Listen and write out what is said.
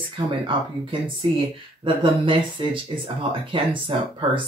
Coming up, you can see that the message is about a Cancer person.